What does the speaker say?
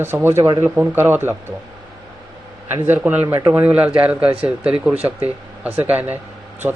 समोरच्या पार्टीला फोन करावाच लागतो. आणि जर कोणाला मॅट्रोमनीला जाहिरात करायची असेल तरी करू शकते, असं काय नाही. स्वतः.